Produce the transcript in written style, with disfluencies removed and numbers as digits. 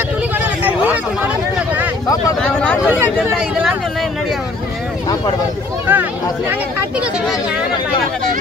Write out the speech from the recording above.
இதெல்லாம் சொன்னா என்னடியா வருது? சாப்பாடு.